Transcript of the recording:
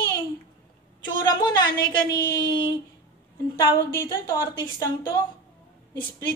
Tsura mo, nanay ka ni... Ang tawag dito, itong artistang to. Ni Split.